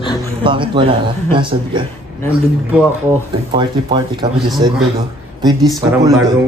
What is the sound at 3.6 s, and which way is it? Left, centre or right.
Speech, centre.